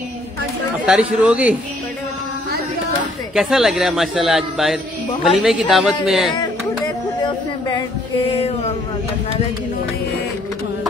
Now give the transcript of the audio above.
अफ्तारी शुरू होगी। कैसा लग रहा है माशाल्लाह आज बाहर वलीमे की दावत में है? खुले खुले उसमें बैठ के और अल्लाह ताला जिन्होंने ये।